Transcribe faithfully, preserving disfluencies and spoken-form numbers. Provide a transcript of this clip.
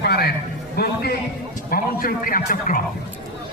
পারেন গোলকিক বামনচর ক্রীড়া চক্র।